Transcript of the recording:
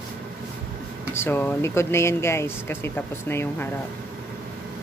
So, likod na yan guys kasi tapos na yung harap.